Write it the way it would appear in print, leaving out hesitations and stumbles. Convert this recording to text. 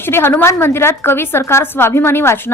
श्री हनुमान मंदिरात कवी सरकार स्वाभिमानी वाचना.